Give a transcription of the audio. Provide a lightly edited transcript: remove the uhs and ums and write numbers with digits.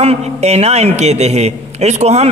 हम एनायन कहते हैं, इसको हम।